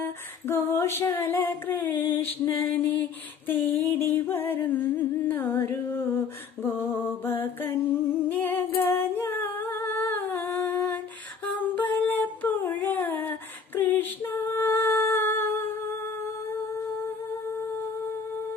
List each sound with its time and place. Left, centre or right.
0.5 s female singing: left
1.1 s music: left
5.9 s humming: left
11.4 s a sound: left
13.7 s music: left